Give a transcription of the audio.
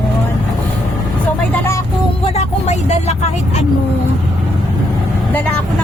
So may dala akong, wala akong may dala kahit ano. Dala ako ng